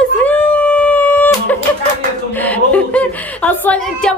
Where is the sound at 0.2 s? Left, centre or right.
Centre.